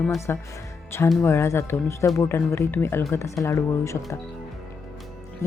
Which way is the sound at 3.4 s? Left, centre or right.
Left.